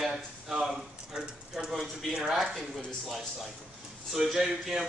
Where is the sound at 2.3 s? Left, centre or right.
Centre.